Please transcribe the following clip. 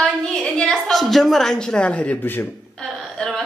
ሲጀመር አንቺ ላይ አልሄደብሽም።